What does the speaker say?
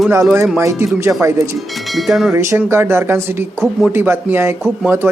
घेऊन आलो आहे माहिती तुमच्या फायद्याची. मित्रांनो, रेशन कार्ड धारकांसाठी खूप मोठी बातमी आहे, खूप महत्त्वाची.